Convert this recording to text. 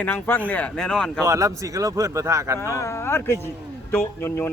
นั่งฟังเนี่ยแน่นอนครับ พอลำสิงกับลำเพิ่นปะทะกันเนาะ คือสิโจะยนยน。